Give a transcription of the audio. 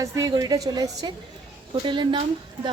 দিয়ে গড়িটা চলে এসছে। হোটেলের নাম দ্য